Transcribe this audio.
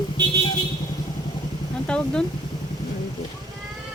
Anong tawag doon?